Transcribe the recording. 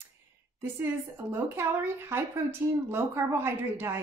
This is a low-calorie, high-protein, low-carbohydrate diet.